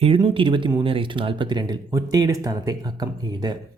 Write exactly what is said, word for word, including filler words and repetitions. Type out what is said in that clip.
എഴുന്നൂറ്റി ഇരുപത്തി മൂന്ന് റേസ് ടു നാൽപ്പത്തി രണ്ടിൽ ഒറ്റയുടെ സ്ഥാനത്തെ അക്കം ഏത്?